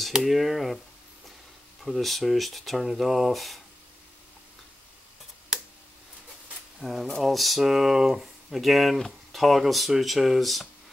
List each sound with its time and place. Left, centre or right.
0.2 s speech: centre
1.8 s speech: centre
6.8 s speech: centre